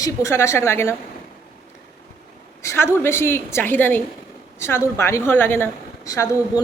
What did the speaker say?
পোশাক আশাক লাগে না, সাধুর বেশি চাহিদা নেই, সাধুর বাড়িঘর লাগে না, সাধু।